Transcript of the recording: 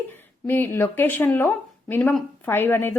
మీ లొకేషన్లో మినిమం 5 అనేది.